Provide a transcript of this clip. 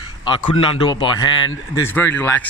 I couldn't undo it by hand. There's very little access.